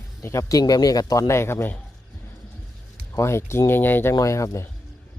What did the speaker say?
นี่ครับกิ่งแบบนี้ก็ตอนได้ครับเนี่ย ขอให้กิ่งใหญ่ๆจักหน่อยครับเนี่ย